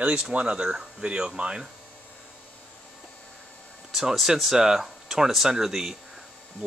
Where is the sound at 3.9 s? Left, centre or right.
Centre.